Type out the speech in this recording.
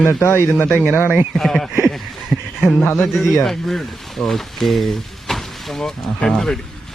ഇരുന്നിട്ടോ എങ്ങനെ വേണമെങ്കിൽ എന്താന്ന് വെച്ച് ചെയ്യാം. ഓക്കെ. റെഡി.